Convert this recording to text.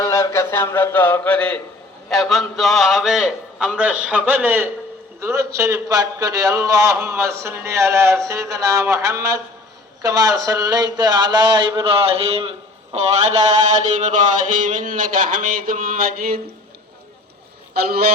আল্লাহর কাছে আমরা দোয়া করি। এখন দোয়া হবে, আমরা সকলে দুরূদ শরীফ পাঠ করি। আল্লাহুম্মা সাল্লি আলা সাইয়্যিদিনা মুহাম্মদ কামা সাল্লাইতা আলা ইব্রাহিম ওয়া আলা আলি ইব্রাহিম ইন্নাকা হামিদুম মাজিদ।